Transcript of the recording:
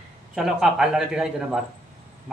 चलो का फल लड़के रही दिन भर।